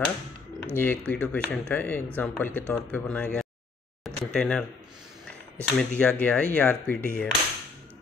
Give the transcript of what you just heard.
ये एक पीडो पेशेंट है, एग्जांपल के तौर पे बनाया गया कंटेनर इसमें दिया गया है, ये RPD है।